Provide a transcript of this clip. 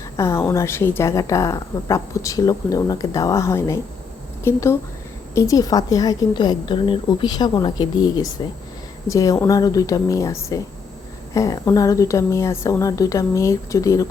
ওনার সেই জায়গাটা প্রাপ্য ছিল, কিন্তু ওনাকে দেওয়া হয় নাই। কিন্তু এই যে ফাতেহা কিন্তু এক ধরনের অভিশাপ ওনাকে দিয়ে গেছে যে ওনারও দুইটা মেয়ে আছে, হ্যাঁ ওনারও দুইটা মেয়ে আছে, ওনার দুইটা মেয়ের যদি এরকম।